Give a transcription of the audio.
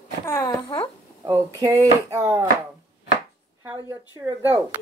Uh-huh. Okay, how did your children go?